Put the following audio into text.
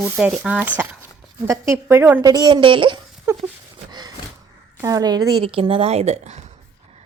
കൂട്ടുകാരി ആശ. ഇതൊക്കെ ഇപ്പോഴും ഉണ്ടടി എന്റെ കയ്യിൽ. അവൾ എഴുതിയിരിക്കുന്നതാ ഇത്.